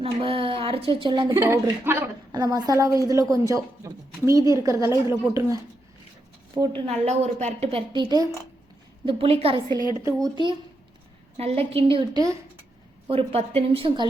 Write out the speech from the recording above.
நம்ம அரைச்சி வச்சோம்ல அந்த பவுட்ரு, அந்த மசாலாவை இதில் கொஞ்சம் மீதி இருக்கிறதெல்லாம் இதில் போட்டுருங்க. போட்டு நல்லா ஒரு பெரட்டு பெரட்டிட்டு இந்த புளிக்கரைசலை எடுத்து ஊற்றி நல்லா கிண்டி விட்டு ஒரு 10 நிமிஷம் கழிச்சு.